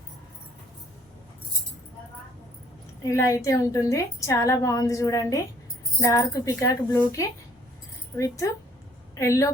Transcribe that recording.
ఇలా అయితే ఉంటుంది. చాలా బాగుంది చూడండి. డార్క్ పికాక్ బ్లూకి విత్ ఎల్లో.